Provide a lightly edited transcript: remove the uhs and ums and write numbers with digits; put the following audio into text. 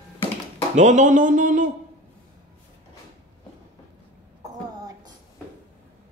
No, no, no, no, no. God.